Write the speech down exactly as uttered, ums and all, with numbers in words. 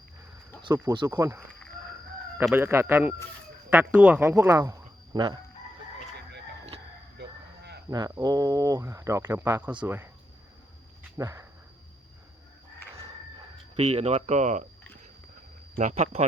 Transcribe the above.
สุขผู้สุขคน กับบรรยากาศการ กักตัวของพวกเรานะ นะโอ้ ดอกจำปาก็สวย นะ พี่อนุวัฒน์ก็ นะพักผ่อน